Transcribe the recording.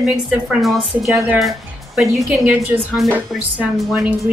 Mix different oils together, but you can get just 100% one ingredient.